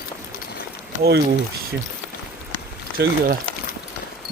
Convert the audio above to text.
어이구, 씨. 저기가.